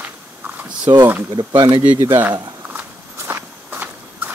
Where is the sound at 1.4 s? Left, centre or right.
Right.